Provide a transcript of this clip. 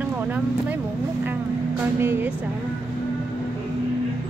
Nó ngồi nó lấy muỗng múc ăn, coi mê dễ sợ luôn.